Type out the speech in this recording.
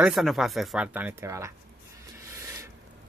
Esa nos va a hacer falta en este bala.